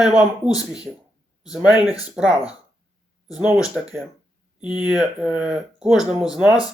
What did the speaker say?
Вам успіхів в земельних справах. Знову ж таки, і кожному з нас.